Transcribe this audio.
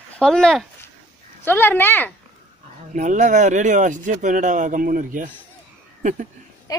சொல்லுண்ணே. சொல்லாருண்ணே. நல்லா ரேடியோ வாசிச்சு இப்போ என்னடா கம்முன்னு இருக்கியா?